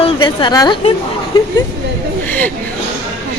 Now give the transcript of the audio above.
বেচারার।